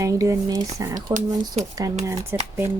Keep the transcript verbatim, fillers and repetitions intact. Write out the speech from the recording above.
ในเดือนเมษาคนวันศุกร์การงานจะเป็น